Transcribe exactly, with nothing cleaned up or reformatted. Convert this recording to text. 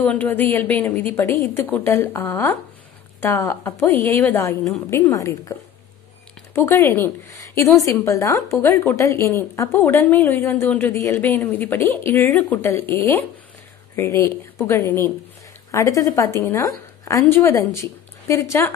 ஒன்றுவது இயல்பு எனும் விதிப்படி இத்து கூட்டல் ஆ தா, அப்போ இயைவதாயினும் அப்படின்னு மாறி இருக்கு. புகழ் எனின், இதுவும் சிம்பிள் தான். புகழ் கூட்டல் எனின், அப்போ உடன்மேல் உயிர் வந்து ஒன்றது இயல்பு எனும் விதிப்படி இழு கூட்டல் ஏ ழே, புகழெனின். அடுத்தது பாத்தீங்கன்னா அஞ்சுவதஞ்சி, பிரிச்சா.